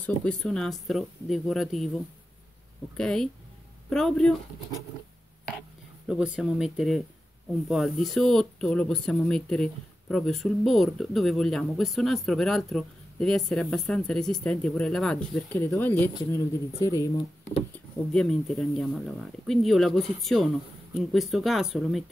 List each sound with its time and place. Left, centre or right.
0.0 s speech: centre
3.0 s speech: centre
6.0 s speech: centre